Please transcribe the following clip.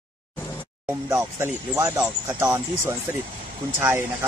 ชมดอกสลิดหรือว่าดอกขจรที่สวนสลิดคุณชัยนะครับ